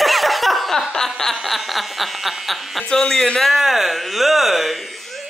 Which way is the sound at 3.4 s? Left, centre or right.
Centre.